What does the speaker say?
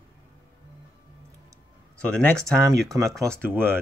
So the next time you come across the word